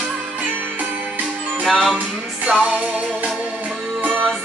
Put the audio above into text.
Năm sau mưa.